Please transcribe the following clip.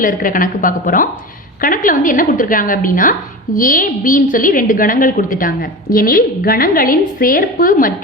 இருக்கிற கணக்கு பார்க்க போகிறோம். கணக்கில் வந்து என்ன கொடுத்துருக்காங்க அப்படின்னா ஏ பின்னு சொல்லி ரெண்டு கணங்கள் கொடுத்துட்டாங்க. எனில் கணங்களின் சேர்ப்பு மற்றும்